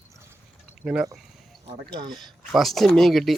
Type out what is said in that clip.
ഇങ്ങനെ ഫസ്റ്റ് മീൻ കിട്ടി.